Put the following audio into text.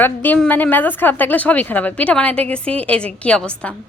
ডিম মানে মেজাজ খারাপ থাকলে সবই খারাপ হয়। পিঠা বানাইতে গেছি, এই যে কি অবস্থা।